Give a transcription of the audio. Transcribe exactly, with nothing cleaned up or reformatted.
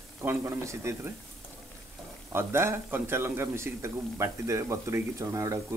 କ'ଣ କ'ଣ ମିଶିଛି ଏଥିରେ? ଅଦା, କଞ୍ଚା ଲଙ୍କା ମିଶିକି ତାକୁ ବାଟିଦେବେ, ବତୁରେଇକି ଚଣା ଗୁଡ଼ାକୁ।